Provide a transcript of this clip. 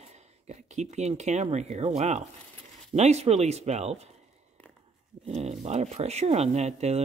Gotta keep you in camera here. Wow. Nice release valve. A lot of pressure on that.